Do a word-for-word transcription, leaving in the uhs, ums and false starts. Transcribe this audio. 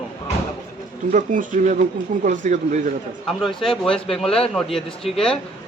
তোমরা কোন স্ট্রিমে এবং কোন কোন কলেজ থেকে তোমরা এই জায়গাতে আছো? আমরা হচ্ছে ওয়েস্ট বেঙ্গলের নদিয়া ডিস্ট্রিক্টে।